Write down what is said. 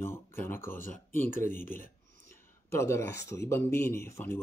che è una cosa incredibile. Però del resto i bambini fanno i